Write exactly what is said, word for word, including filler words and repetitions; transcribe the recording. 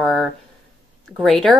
Or greater.